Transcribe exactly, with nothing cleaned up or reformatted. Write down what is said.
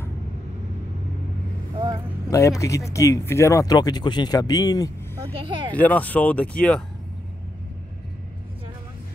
Na época que, que fizeram uma troca de coxinha de cabine. Fizeram uma solda aqui, ó.